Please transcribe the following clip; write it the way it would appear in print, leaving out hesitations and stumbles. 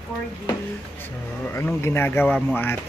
Corgi. So, anong ginagawa mo, ate?